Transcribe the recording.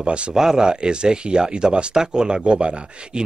Vas vara Ezehija i da vas tako nagovara i.